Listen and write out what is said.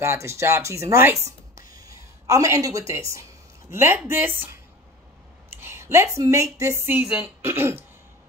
God, this job, cheese and rice. I'm going to end it with this. Let's make this season.